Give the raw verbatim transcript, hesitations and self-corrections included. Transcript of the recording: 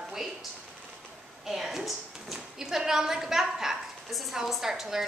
Weight, and you put it on like a backpack. This is how we'll start to learn.